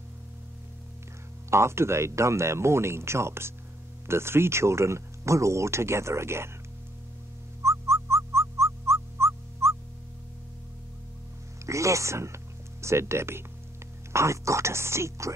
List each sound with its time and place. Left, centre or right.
1.5 s speech: right
7.6 s music: right
11.6 s speech: right